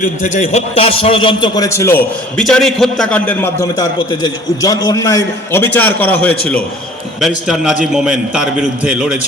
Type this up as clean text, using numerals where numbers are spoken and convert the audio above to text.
বিরুদ্ধে যে হত্যার ষড়যন্ত্র করেছিল, বিচারিক হত্যাকাণ্ডের মাধ্যমে তার প্রতি যে অন্যায় অবিচার করা হয়েছিল, ব্যারিস্টার নাজিব মোমেন তার বিরুদ্ধে লড়েছিল।